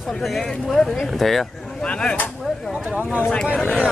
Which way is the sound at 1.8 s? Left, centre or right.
Centre.